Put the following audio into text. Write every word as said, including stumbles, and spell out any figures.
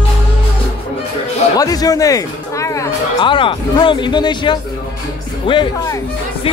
What is your name? Ara. Ara. From Indonesia? Where?